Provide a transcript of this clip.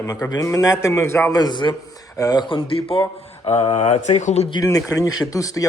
Кабінети ми взяли з Home Depot. Цей холодильник раніше тут стояв.